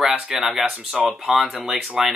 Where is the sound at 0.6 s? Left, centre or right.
Right.